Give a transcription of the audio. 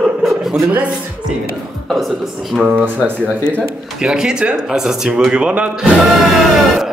Und den Rest sehen wir dann noch. Aber es wird lustig. Was heißt die Rakete? Die Rakete? Heißt, dass Team Will gewonnen hat?